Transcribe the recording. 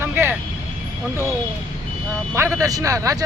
ನಮಗೆ ಒಂದು ಮಾರ್ಗದರ್ಶನ ರಾಜ್ಯ.